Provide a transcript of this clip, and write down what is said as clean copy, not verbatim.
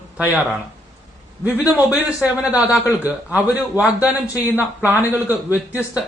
തയ്യാറാണ്. വിവിധ മൊബൈൽ സേവനദാതാക്കൾക്ക് അവർ വാഗ്ദാനം ചെയ്യുന്ന പ്ലാനുകൾക്ക് വ്യത്യസ്ത